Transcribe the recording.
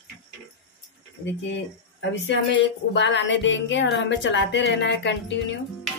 देखिए अब इसे हमें एक उबाल आने देंगे और हमें चलाते रहना है कंटिन्यू।